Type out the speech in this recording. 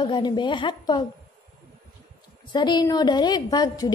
અને બે હાથ પગ. શરીરનો દરેક ભાગ જુદી.